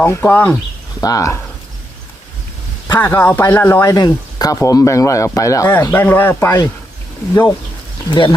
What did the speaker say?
องกอง พระก็เอาไปละ 100 ครับผม แบงค์ร้อยเอาไปแล้ว เออ แบงค์ร้อยเอาไป ยกเหรียญ